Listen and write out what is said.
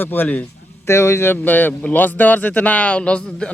খালি। তে ওই যে লস দেওয়ার যেতে না লস।